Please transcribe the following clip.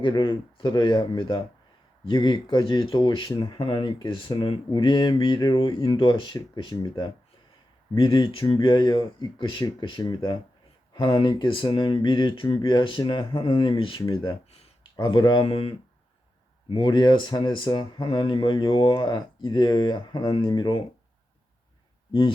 고개를 들어야 합니다. 여기까지 도우신 하나님께서는 우리의 미래로 인도하실 것입니다. 미리 준비하여 이끄실 것입니다. 하나님께서는 미리 준비하시는 하나님이십니다. 아브라함은 모리아 산에서 하나님을 여호와 이레의 하나님으로.